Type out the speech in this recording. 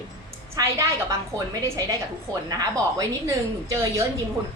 ใช้ได้กับบางคนไม่ได้ใช้ได้กับทุกคนนะคะ บอกไว้นิดนึงหนูเจอเยอะจริงๆคุณ